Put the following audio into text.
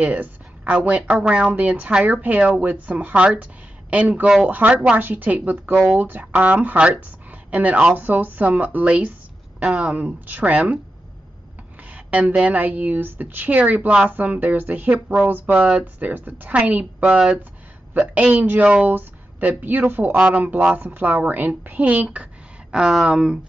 Is. I went around the entire pail with some heart and gold heart washi tape with gold hearts, and then also some lace trim. And then I used the cherry blossom. There's the hip rosebuds, there's the tiny buds, the angels, the beautiful autumn blossom flower in pink.